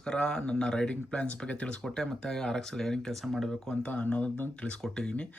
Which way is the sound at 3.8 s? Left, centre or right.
Centre.